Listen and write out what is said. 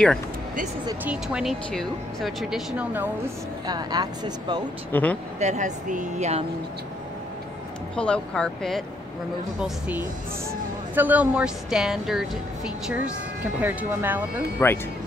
Here. This is a T22, so a traditional nose axis boat that has the pull-out carpet, removable seats. It's a little more standard features compared to a Malibu. Right.